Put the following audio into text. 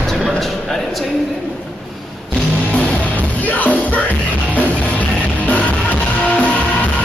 Too much. I didn't say anything. You're free.